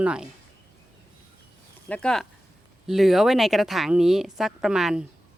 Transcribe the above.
หน่อย แล้วก็ เหลือไว้ในกระถางนี้สักประมาณ